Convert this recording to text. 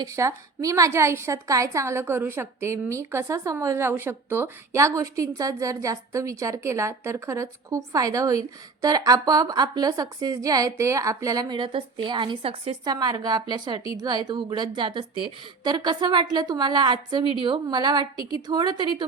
पेक्षा मी माझ्या आयुष्यात काय चांगलं करू शकते, मी कसा समोर जाऊ शकतो, या गोष्टींचा जर जास्त विचार केला तर खरंच खूप फायदा होईल. तर आपोआप आपलं सक्सेस जे आहे ते आपल्याला मिळत असते आणि सक्सेसचा मार्ग आपल्यासाठी जो आहे तो उघडत जात असते. तर कसं वाटलं तुम्हाला आजचं व्हिडिओ? मला वाटते की थोडं तरी.